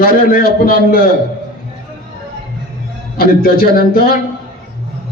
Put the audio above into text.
कार्यालय आपण आणलं आणि त्याच्यानंतर.